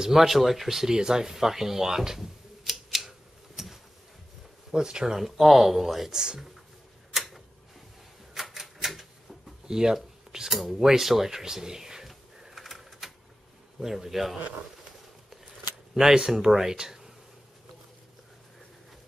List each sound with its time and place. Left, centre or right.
0.0 s a sound: centre
4.6 s speech: centre
7.2 s tick-tock: centre
8.4 s typewriter: centre
9.7 s a sound: centre
13.7 s speech: centre
15.9 s speech: centre